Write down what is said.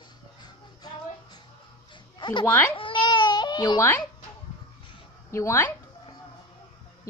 You want? You want? You want?